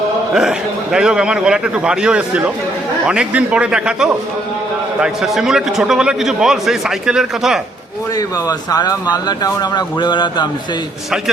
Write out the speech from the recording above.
যাই হোক, আমার গলাটা একটু ভারীও এসেছিল, অনেক দিন পরে দেখা তো, তাই শিমুল একটু ছোটোবেলায় কিছু বল সেই সাইকেলের কথা। ওরে বাবা, সারা মালদা টাউন আমরা ঘুরে বেড়াতাম সেই সাইকেল।